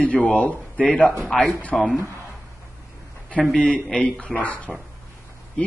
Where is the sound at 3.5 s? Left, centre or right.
Centre.